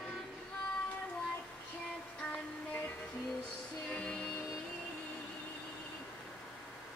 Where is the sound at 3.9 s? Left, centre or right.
Left.